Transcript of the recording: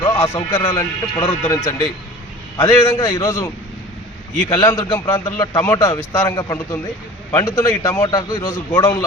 ఆ సౌకర్యాలన్నింటినీ పునరుద్ధరించండి. అదేవిధంగా ఈరోజు ఈ కళ్యాణదుర్గం ప్రాంతంలో టమోటా విస్తారంగా పండుతుంది. పండుతున్న ఈ టమోటాకు ఈరోజు గోడౌన్లు